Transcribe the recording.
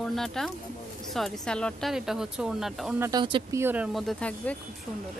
ওড়নাটা, সরি স্যালোয়ারটা, এটা হচ্ছে ওড়নাটা। ওড়নাটা হচ্ছে পিওরের মধ্যে থাকবে, খুব সুন্দর।